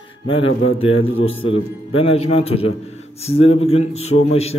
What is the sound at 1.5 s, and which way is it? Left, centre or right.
A man's voice, left.